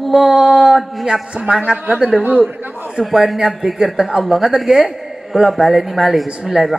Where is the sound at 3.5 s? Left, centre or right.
Centre.